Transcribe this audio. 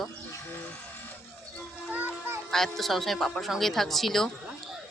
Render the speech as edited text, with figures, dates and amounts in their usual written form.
আয়াত তো সবসময় পাপার সঙ্গেই থাকছিল।